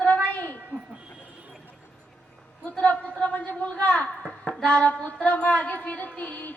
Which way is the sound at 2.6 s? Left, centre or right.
Left.